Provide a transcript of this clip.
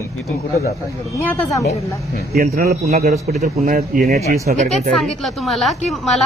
इथून कुठं जात? मी आता जामखेडला. यंत्रणाला पुन्हा गरज पडली तर पुन्हा येण्याची सहकार्य मी तेच सांगितलं तुम्हाला की मला.